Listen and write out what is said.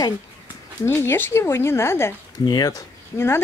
Не ешь его, не надо. Нет. Не надо.